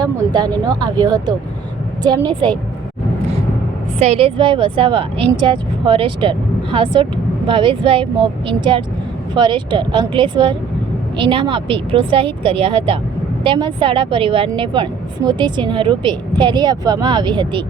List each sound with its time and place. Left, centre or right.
0.0 s speech: centre
4.0 s a woman's voice: right